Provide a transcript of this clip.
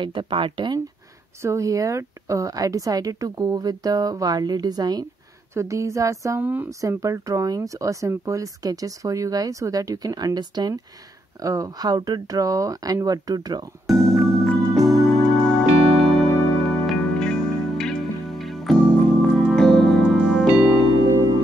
The pattern. So here I decided to go with the Warli design. So these are some simple drawings or simple sketches for you guys so that you can understand how to draw and what to draw.